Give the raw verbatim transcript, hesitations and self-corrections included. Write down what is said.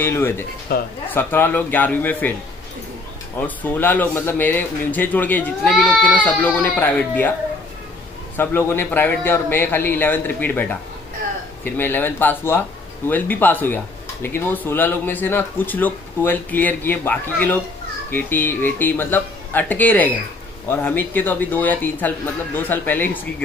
Fail हुए थे, हाँ। सत्रह लोग ग्यारहवीं में फेल और सोलह लोग, मतलब मेरे मुझे छोड़ के जितने भी लोग थे ना, सब लोगों ने प्राइवेट दिया, सब लोगों ने प्राइवेट दिया और मैं खाली इलेवेंथ रिपीट बैठा। फिर मैं इलेवेंथ पास हुआ, ट्वेल्थ भी पास हो गया, लेकिन वो सोलह लोग में से ना कुछ लोग ट्वेल्थ क्लियर किए, बाकी के लोग केटी वेटी मतलब अटके ही रह गए। और हमीद के तो अभी दो या तीन साल, मतलब दो साल पहले ही इसकी।